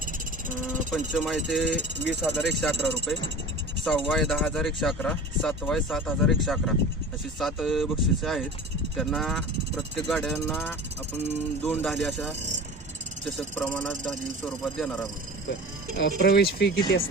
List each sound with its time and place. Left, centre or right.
0.9 s speech: centre
16.0 s speech: left